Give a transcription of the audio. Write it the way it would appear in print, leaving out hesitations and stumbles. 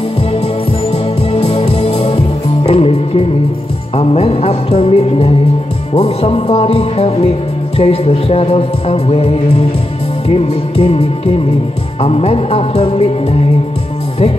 Gimme, gimme a man after midnight. Won't somebody help me chase the shadows away? Gimme, gimme, gimme a man after midnight. Take